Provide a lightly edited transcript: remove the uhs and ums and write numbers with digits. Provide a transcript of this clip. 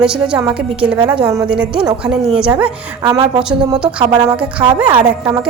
বলেছিল যে আমাকে বিকেলবেলা জন্মদিনের দিন ওখানে নিয়ে যাবে, আমার পছন্দ মতো খাবার আমাকে খাওয়াবে আর একটা আমাকে।